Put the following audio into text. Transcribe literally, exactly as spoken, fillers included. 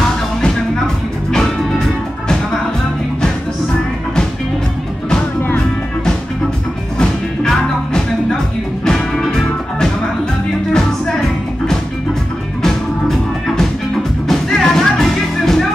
I don't even know you. I think I might love you just the same. I don't even know you. I think I might love you just the same. See, I'd like to get to know.